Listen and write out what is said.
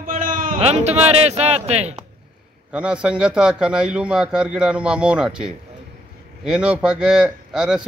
ہم تمہارے ساتھ ہیں۔ کنا سنگت آک، کنا ایلم آک، ہر گڑا نما مون آٹے۔ اینو پگہ ہر اسٹ۔